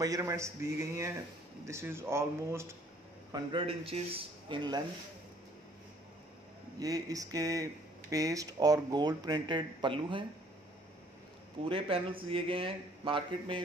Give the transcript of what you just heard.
Measurements दी गई हैं। This is almost 100 inches in length. ये इसके पेस्ट और गोल्ड प्रिंटेड पल्लू हैं। पूरे पैनल्स दिए गए हैं। मार्केट में।